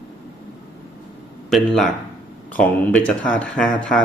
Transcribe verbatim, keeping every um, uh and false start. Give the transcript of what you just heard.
เป็นหลักของเบญจธาตุห้าธาตุ